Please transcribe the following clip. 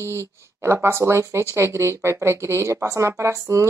Ela passou lá em frente, que é a igreja, para ir para a igreja, passa na pracinha.